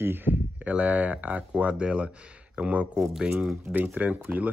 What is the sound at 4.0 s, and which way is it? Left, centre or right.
Speech, right.